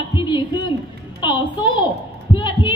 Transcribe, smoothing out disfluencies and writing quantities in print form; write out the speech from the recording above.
ที่ดีขึ้น ต่อสู้เพื่อที่